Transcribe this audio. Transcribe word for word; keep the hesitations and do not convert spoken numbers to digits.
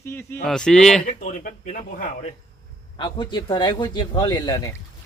เออสี่ เล็กตัวนี่เป็นเป็นน้ำผงห่าวเลย เอาคู่จิบเท่าไรคู่จิบเขาเล่นแล้วเนี่ย